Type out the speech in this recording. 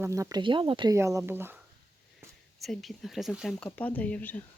Вона прив'яла, прив'яла була. Ця бідна хризантемка падає вже.